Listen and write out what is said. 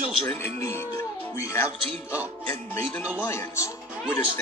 Children in need. We have teamed up and made an alliance with the